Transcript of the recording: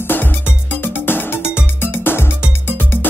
(no speech)